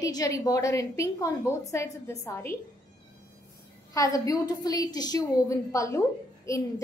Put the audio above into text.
Jari border in pink on both sides of the saree. Has a beautifully tissue woven pallu in